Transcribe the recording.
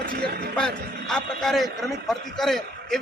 પછી 1થી 5 આ પ્રકારે ક્રમિક ભરતી કરે.